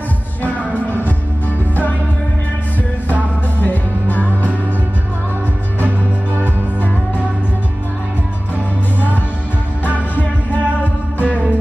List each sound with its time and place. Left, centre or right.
0.8 s music: left
10.1 s music: left